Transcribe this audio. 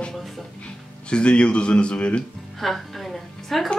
Bombası. Siz de yıldızınızı verin. Ha, aynen. Sen kapat.